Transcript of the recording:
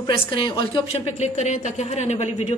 Press करें, all के option पर क्लिक करें ताकि हर आने वाली वीडियो।